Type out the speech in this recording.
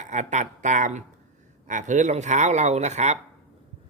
ตัดตาม พื้นรองเท้าเรานะครับ